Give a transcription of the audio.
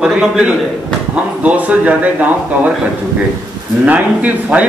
तो कंप्लीट हो जाएगा। हम 200 ज़्यादा गांव कवर कर चुके हैं। 95।